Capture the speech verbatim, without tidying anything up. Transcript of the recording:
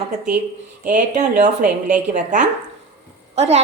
നമുക്ക് തീ ഏറ്റവും ലോ ഫ്ലെയിമിലേക്ക് വെക്കാം. ഒരല്പം.